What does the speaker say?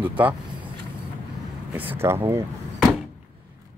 Tá? Esse carro.